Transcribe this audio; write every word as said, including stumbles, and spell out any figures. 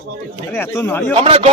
আমরা।